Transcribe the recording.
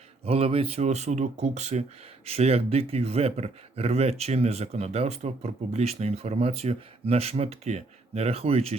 Голови цього суду Кукси, що як дикий вепр рве чинне законодавство про публічну інформацію на шматки, не рахуючи.